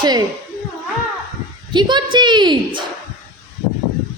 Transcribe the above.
কি করছিস?